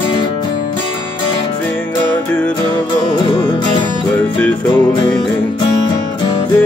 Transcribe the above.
Sing unto the Lord, bless his holy name.